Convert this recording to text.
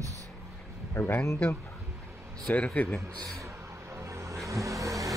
A random set of events.